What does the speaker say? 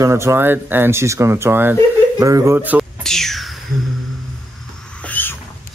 Gonna try it, and she's gonna try it. Very good. So.